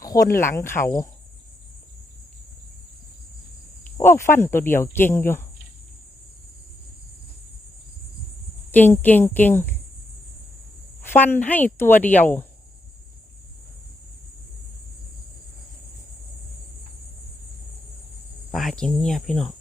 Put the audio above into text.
คนหลังเขา โอ้ ฟันตัวเดียวเก่งอยู่ เก่งเก่งเก่ง ฟันให้ตัวเดียว ปลากินเหยื่อพี่น้อง